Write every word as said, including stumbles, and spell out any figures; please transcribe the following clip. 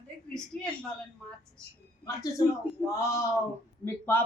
అంటే క్రిస్టియన్ వాళ్ళని మార్చేసి. మార్చేసావా? వావ్, మీకు పాప.